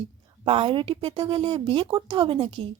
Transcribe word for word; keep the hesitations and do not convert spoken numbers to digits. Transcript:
Priority পেতে গেলে বিয়ে করতে হবে নাকি?